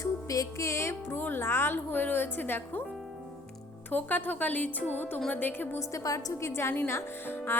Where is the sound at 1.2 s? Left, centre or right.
Left.